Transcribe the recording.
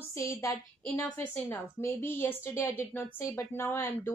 Say that enough is enough. Maybe yesterday I did not say, but now I am doing.